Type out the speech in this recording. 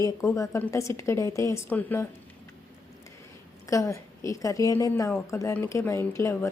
ఎక్కువ కాకుండా చిటికెడు అయితే వేసుకుంటున్నా. ఇంకా ఈ కర్రీ అనేది నా ఒక్కదానికే, మా ఇంట్లో ఎవరు.